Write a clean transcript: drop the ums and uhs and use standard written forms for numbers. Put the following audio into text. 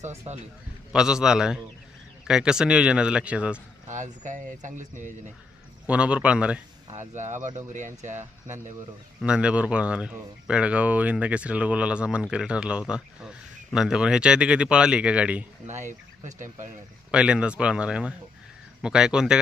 वाजता आलोय. 5 वाजता आलाय. हो. काय कसं नियोजन आहे लक्षात आज? आज काय चांगलंच नियोजन आहे. कोणाबरोबर पळणार आहे? आज आबा डोंगरे यांच्या नांद्याबरोबर. नांद्याबरोबर पळणार आहे. हो. पेडगाव हिंद केसरीला गुलालाचा मानकरी ठरला होता. हो. नांद्याबरोबर. ह्याच्या आधी कधी पळाली का गाडी? नाही, फर्स्ट टाइम पळणार आहे. पहिल्यांदाच पळणार आहे ना? मग काय कोणत्या?